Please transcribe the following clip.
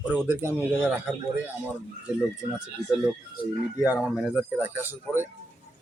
পরে ওদেরকে আমি ওই জায়গায় রাখার পরে আমার যে লোকজন আছে, দুটো লোক ওই মিডিয়া আর আমার ম্যানেজারকে রাখে আসার পরে।